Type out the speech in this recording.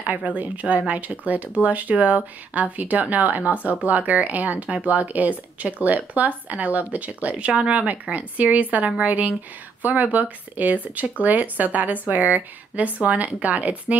I really enjoy my Chiclit blush duo. If you don't know, I'm also a blogger and my blog is Chicklit Plus, and I love the Chicklit genre. My current series that I'm writing for my books is Chicklit, so that is where this one got its name.